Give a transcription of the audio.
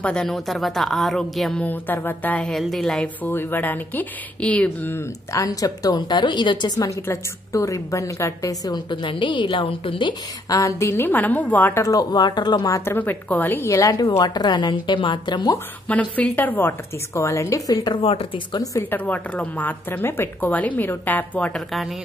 సంపదను, తర్వాత ఆరోగ్యము, తర్వాత హెల్దీ లైఫ్ ఇవ్వడానికి ఈ అని చెప్తూ ఉంటారు. ఇది వచ్చేసి మనకి ఇట్లా చుట్టూ రిబ్బన్ కట్టేసి ఉంటుందండి, ఇలా ఉంటుంది. దీన్ని మనము వాటర్లో మాత్రమే పెట్టుకోవాలి. ఎలాంటి వాటర్ అని అంటే మాత్రము మనం ఫిల్టర్ వాటర్ తీసుకోవాలండి. ఫిల్టర్ వాటర్ తీసుకొని ఫిల్టర్ వాటర్లో మాత్రమే పెట్టుకోవాలి. మీరు ట్యాప్ వాటర్ కానీ